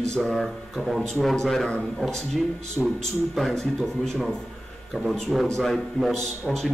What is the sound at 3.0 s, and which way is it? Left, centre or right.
A man's voice, centre.